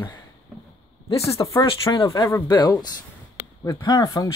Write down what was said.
This is the first train I've ever built with power